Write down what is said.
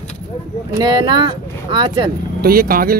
नैना, आंचल। तो ये कहाँ के?